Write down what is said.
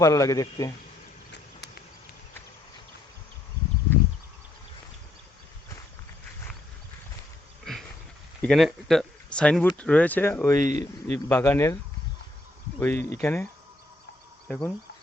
ভালো লাগে দেখতে। এখানে একটা সাইনবোর্ড রয়েছে ওই বাগানের, ওই এখানে দেখুন।